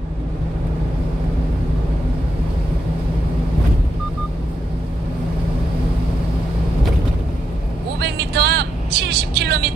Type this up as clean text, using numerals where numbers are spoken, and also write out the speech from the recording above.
500m 앞 70km.